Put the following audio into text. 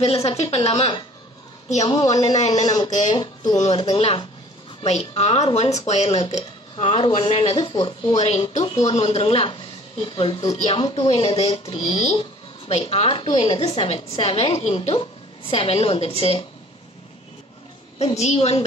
இதில் சப்ஸ்டிட் பண்ணலாமா? M1னா என்ன நமக்கு? 2ன்னு வருதுங்களா? பை R1 ஸ்கொயர்னு இருக்குது. R1 என்னது? 4. 4 இன்ட்டு 4னு வந்துருங்களா? Equal to M2 என்னது? 3 by R2 என்னது? 7. 7 இன்ட்டு 7 வந்துடுச்சு. இப்போ G1.